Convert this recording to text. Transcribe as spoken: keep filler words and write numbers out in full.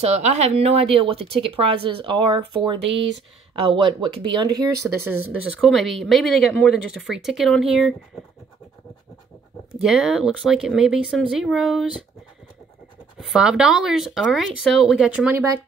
So I have no idea what the ticket prizes are for these, uh, what, what could be under here. So this is, this is cool. Maybe, maybe they got more than just a free ticket on here. Yeah, it looks like it may be some zeros. five dollars. All right, so we got your money back.